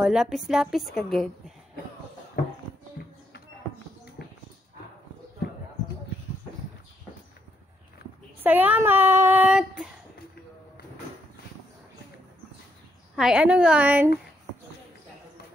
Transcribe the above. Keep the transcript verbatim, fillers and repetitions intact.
Lapis-lapis ka gid. Salamat! Hi, ano ron?